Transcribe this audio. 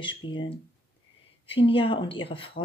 Spielen. Finja und ihre Freunde.